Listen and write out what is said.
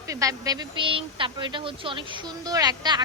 Baby pink, তারপর এটা হচ্ছে অনেক সুন্দর একটা।